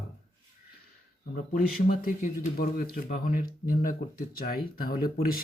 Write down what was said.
আমরা পরিসীমা থেকে যদি বর্গক্ষেত্রের বাহু নির্ণয় করতে চাই, তাহলে।